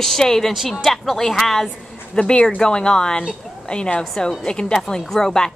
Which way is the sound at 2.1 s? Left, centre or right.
Left.